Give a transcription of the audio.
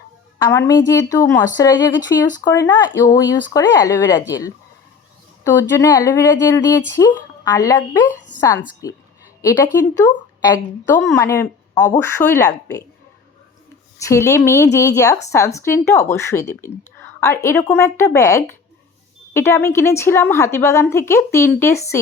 আমার মেয়ে যেহেতু ময়শ্চারাইজার কিছু ইউজ করে না, ও ইউজ করে aloe vera gel, তো ওর জন্য aloe vera gel দিয়েছি। আর লাগবে সানস্ক্রিন, এটা কিন্তু একদম মানে অবশ্যই লাগবে, ছেলে মেয়ে যেই যাক সানস্ক্রিনটা অবশ্যই দেবেন। আর এরকম একটা ব্যাগ, এটা আমি কিনেছিলাম হাতিবাগান থেকে, তিনটে।